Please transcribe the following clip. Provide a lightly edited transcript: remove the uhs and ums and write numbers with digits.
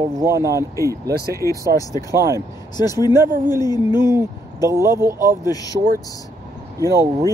Run on Ape. Let's say Ape starts to climb. Since we never really knew the level of the shorts, you know,